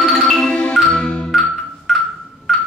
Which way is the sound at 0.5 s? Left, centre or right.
Left.